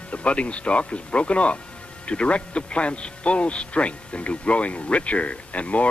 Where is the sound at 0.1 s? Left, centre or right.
Left.